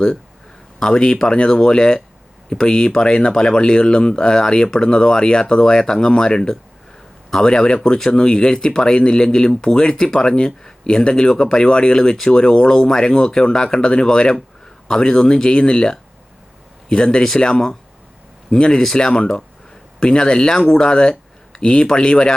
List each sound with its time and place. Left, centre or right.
0.8 s speech: left